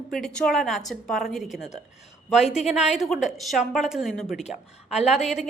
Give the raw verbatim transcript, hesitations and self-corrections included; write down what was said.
പിടിച്ചോളാൻ അച്ഛൻ പറഞ്ഞിരിക്കുന്നത്. വൈദികനായതുകൊണ്ട് ശമ്പളത്തിൽ നിന്നും പിടിക്കാം. അല്ലാതെ ഏതെങ്കിലും.